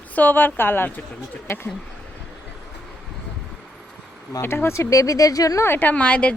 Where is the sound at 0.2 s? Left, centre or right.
Left.